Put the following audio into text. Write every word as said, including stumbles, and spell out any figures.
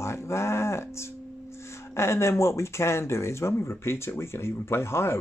Like that. And then what we can do is when we repeat it, we can even play higher.